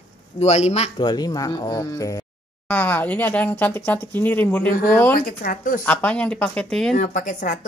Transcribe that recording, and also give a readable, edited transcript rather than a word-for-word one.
25. 25, oke. Nah, ini ada yang cantik-cantik ini rimbun-rimbun. Paket 100. Apa yang dipaketin? Nah, paket 100.